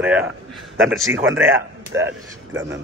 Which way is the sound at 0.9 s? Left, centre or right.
Right.